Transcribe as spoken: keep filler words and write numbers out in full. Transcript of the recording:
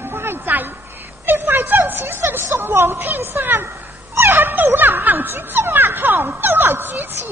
乖仔，你快將此信送往天山，我喺武林盟主鍾萬堂都來主持。